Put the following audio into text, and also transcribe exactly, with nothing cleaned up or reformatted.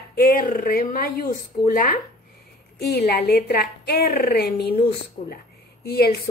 R mayúscula y la letra R minúscula. Y el